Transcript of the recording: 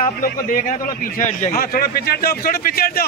आप लोग को देख रहे हैं, थोड़ा पीछे हट जाइए। हाँ, थोड़ा पीछे हट जाओ, थोड़ा पीछे हट जाओ।